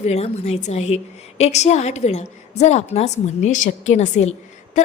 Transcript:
वेळा म्हणायचं आहे. 108 वेळा जर आपणास म्हणणे शक्य नसेल तर.